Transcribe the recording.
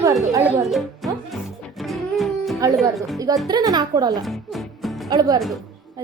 ಅಳಬಾರ್ದು, ಅಳಬಾರ್ದು, ಹಾಂ, ಅಳಬಾರ್ದು. ಈಗ ಹತ್ರ ನಾನು ಹಾಕೊಡಲ್ಲ, ಅಳಬಾರ್ದು.